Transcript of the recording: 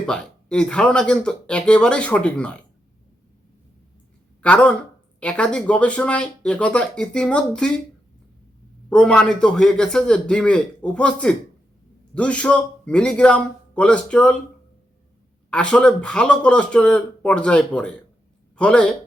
পায়। এই ধারণা কিন্তু একেবারেই সঠিক নয়, কারণ একাধিক গবেষণায় একথা ইতিমধ্যেই প্রমাণিত হয়ে গেছে যে ডিমে উপস্থিত 200 মিলিগ্রাম কোলেস্টেরল আসলে ভালো কোলেস্টেরলের পর্যায়ে পড়ে। ফলে